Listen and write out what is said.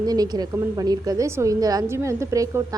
வந்து இன்றைக்கி ரெக்கமெண்ட் பண்ணியிருக்கிறது. ஸோ இந்த அஞ்சுமே வந்து பிரேக் அவுட்.